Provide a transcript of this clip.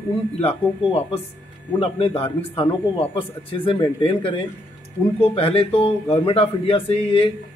उन इलाकों को वापस, उन अपने धार्मिक स्थानों को वापस अच्छे से मेंटेन करें। उनको पहले तो गवर्नमेंट ऑफ इंडिया से ये।